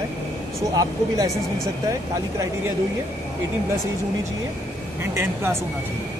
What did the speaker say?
सो आपको भी लाइसेंस मिल सकता है। खाली क्राइटेरिया दो ही है, 18+ एज होनी चाहिए and 10th class होना चाहिए।